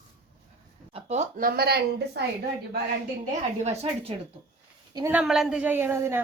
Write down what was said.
അപ്പോൾ നമ്മ രണ്ട് സൈഡും രണ്ടിന്റെ അടിവശം അടിച്ചെടുത്തു. ഇനി നമ്മൾ എന്ത് ചെയ്യണം? ഇതിനാ?